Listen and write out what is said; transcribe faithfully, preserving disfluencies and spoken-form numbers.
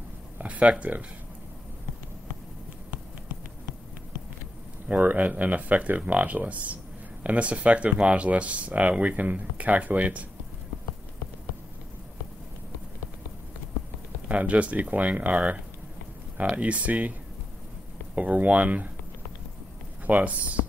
effective, or an effective modulus. And this effective modulus uh, we can calculate uh, just equaling our uh, E C over one plus